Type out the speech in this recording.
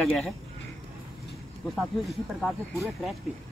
गया है। तो साथियों इसी प्रकार से पूरे ट्रैक पे।